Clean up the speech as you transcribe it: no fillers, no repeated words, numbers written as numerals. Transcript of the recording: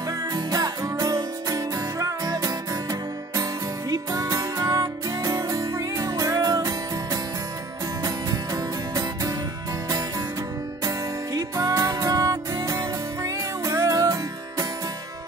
Burn, got roads to drive. Keep on rocking in the free world. Keep on rocking in the free world.